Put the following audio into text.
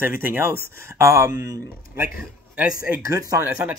Everything else. Like, it's a good song, a song that